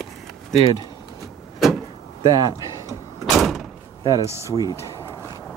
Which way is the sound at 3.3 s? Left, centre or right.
Centre.